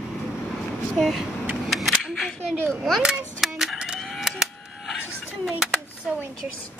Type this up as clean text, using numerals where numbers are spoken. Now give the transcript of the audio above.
Here, I'm just going to do it one last time, just to make it so interesting.